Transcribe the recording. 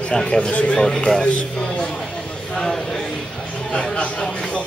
Thank heavens for photographs.